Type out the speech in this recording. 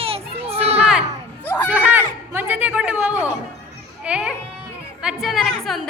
സുഹാൻ. സുഹാൻ മൊഞ്ചത്തെ കൊണ്ടുപോവോ? വച്ച നിനക്ക് സ്വന്തം.